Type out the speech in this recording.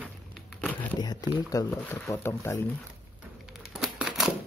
Berhati-hati kalau terpotong talinya.